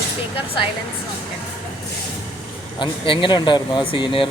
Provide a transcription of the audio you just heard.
Speaker silence നോക്കി. എങ്ങനെ ഉണ്ടായിരുന്നു ആ സീനിയർ?